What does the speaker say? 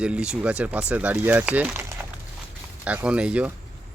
যে লিচু গাছের পাশে দাঁড়িয়ে আছে এখন। এই যে।